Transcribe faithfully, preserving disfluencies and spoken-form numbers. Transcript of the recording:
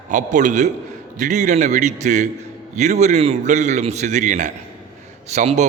அப்பொழுது திடீரென வெடித்து இருவரின் உடல்களும் சிதறின. சம்பவ.